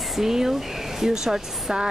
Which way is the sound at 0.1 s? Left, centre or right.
Centre.